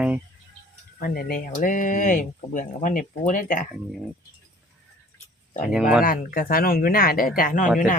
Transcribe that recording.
มันได้แล้วเลย กระเบื้องก็มันได้ปูเด้อจ้ะ อันนี้ ตอนนี้บ่าวลันกับสาวนงอยู่นาเด้อจ้ะ นอนอยู่นา